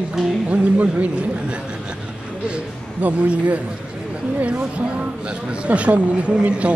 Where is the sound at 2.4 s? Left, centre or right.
Right.